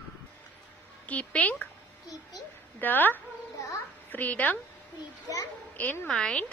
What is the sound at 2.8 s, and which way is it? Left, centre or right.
A woman's voice, left.